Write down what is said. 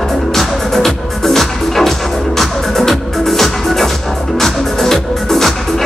(no speech)